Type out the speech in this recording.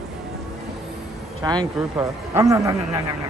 Giant grouper. Nom, nom, nom, nom, nom, nom.